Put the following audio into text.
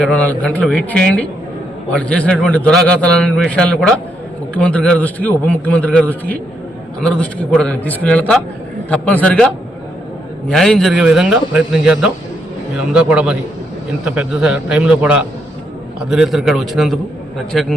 24 గంటలు వెయిట్ చేయండి. వాళ్ళు చేసినటువంటి దురాఘాతాలనే విషయాలను కూడా ముఖ్యమంత్రి గారి దృష్టికి, ఉప ముఖ్యమంత్రి గారి దృష్టికి, అందరి దృష్టికి కూడా నేను తీసుకుని వెళ్తా. తప్పనిసరిగా న్యాయం జరిగే విధంగా ప్రయత్నం చేద్దాం. మీరందరూ కూడా మరి ఇంత పెద్ద టైంలో కూడా అర్ధరాత్రి ఇక్కడ వచ్చినందుకు ప్రత్యేకంగా.